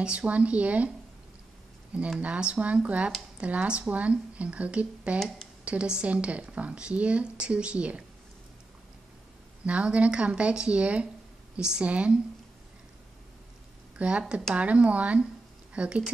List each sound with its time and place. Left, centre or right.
0.0 s speech: centre
2.0 s speech: centre
9.7 s speech: centre
13.9 s speech: centre